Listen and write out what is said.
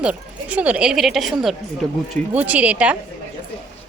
সুন্দর সুন্দর, এলভির এটা সুন্দর। এটা গুচি। গুচির এটা।